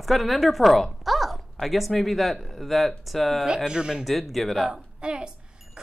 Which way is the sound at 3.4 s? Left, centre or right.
Right.